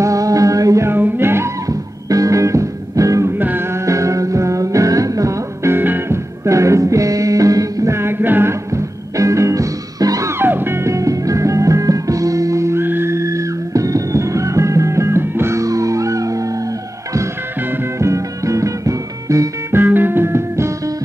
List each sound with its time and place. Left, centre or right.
0.0 s music: right
0.8 s music: right
3.3 s music: right
3.8 s music: right
8.0 s music: right
10.4 s music: right
17.9 s music: right
19.7 s music: right